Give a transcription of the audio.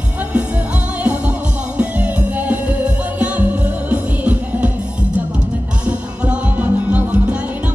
คนซื้ออ้อยเบาเบาแน่ดื้ออ้อยยามมือมีแค่จะบอกมันตาตาก็รอมาตั้งเขาว่าใจน้อง